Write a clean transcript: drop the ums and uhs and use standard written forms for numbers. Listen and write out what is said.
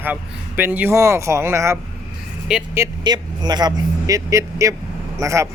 ครับ เป็นยี่ห้อของนะครับ SSF นะครับ SSF นะครับ